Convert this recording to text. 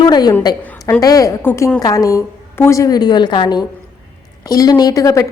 అయి ఉంటాయి. అంటే కుకింగ్ కానీ, పూజ వీడియోలు కానీ, ఇల్లు నీట్గా.